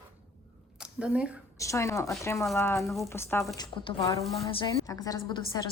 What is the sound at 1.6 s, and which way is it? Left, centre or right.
A woman's voice, centre.